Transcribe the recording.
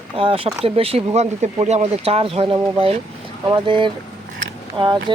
সবচেয়ে বেশি ভোগান্তিতে পড়ি, আমাদের চার্জ হয় না মোবাইল। আমাদের যে।